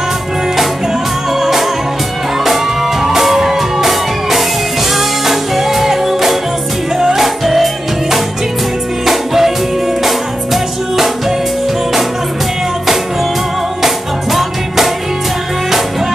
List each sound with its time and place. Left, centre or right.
1.4 s music: centre
7.4 s music: centre
13.8 s music: centre